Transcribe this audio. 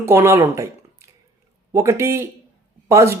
కోణాలు ఉంటాయి. ఒకటి పాజిటివ్.